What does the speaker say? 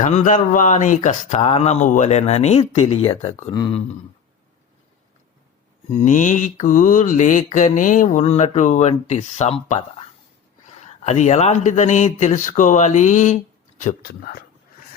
గంధర్వానీక స్థానము వలెనని తెలియదగున్. నీకు లేకనే ఉన్నటువంటి సంపద అది ఎలాంటిదని తెలుసుకోవాలి చెప్తున్నారు.